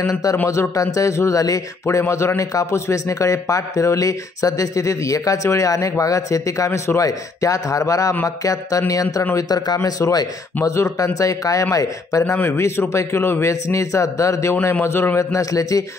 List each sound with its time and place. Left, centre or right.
0.0 s speech: left
12.3 s speech: left
15.1 s speech: left